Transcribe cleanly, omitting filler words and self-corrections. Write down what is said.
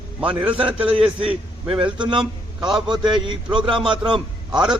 మా నిరసన తెలియజేసి మేము వెళ్తున్నాం. కాకపోతే ఈ ప్రోగ్రాం మాత్రం 6వ.